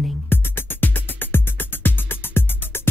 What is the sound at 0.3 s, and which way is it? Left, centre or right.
Music, left.